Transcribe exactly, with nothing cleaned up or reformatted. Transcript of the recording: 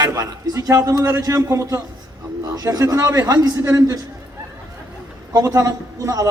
Ver bana. İzin kağıdımı vereceğim komutan. Allah'ım. Şemsettin abi, hangisi benimdir? Komutanım, bunu alalım.